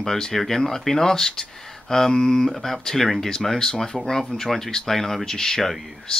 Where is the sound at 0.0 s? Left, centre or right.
Centre.